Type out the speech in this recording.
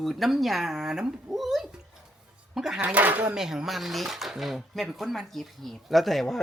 ดน้ำยาน้ำอุ้ยมันก็หายากตัวแม่หังมันนี่ แม่เป็นคนมันเก็บเห็ด แล้วแต่ว่า